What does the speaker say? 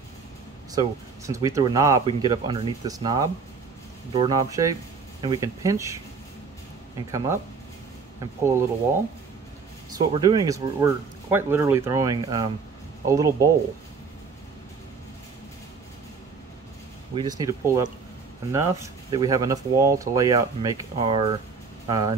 So since we threw a knob, we can get up underneath this knob, doorknob shape, and we can pinch and come up and pull a little wall. So what we're doing is we're quite literally throwing a little bowl. We just need to pull up enough that we have enough wall to lay out and make our